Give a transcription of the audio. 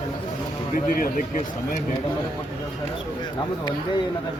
ದುಡಿದಿರಿ, ಅದಕ್ಕೆ ಸಮಯ ಬೇಕು. ನಮ್ದು ಒಂದೇ ಏನದ.